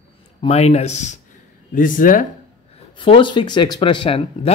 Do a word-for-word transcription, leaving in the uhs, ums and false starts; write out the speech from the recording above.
Minus. This is a force fix expression.